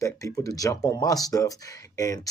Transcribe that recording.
People to jump on my stuff and